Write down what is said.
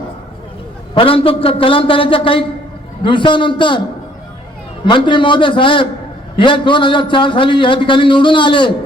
परंतु कालांतराच्या काही दिवसानंतर मंत्री महोदय साहेब हे 2004 साली या ठिकाणी निवडून आले.